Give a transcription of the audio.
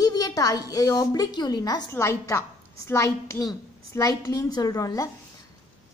Deviate ஆகி ஒப்ளிக்யூலினா ஸ்லைட்டாக, slightly, ஸ்லைட்லின்னு சொல்கிறோம்ல.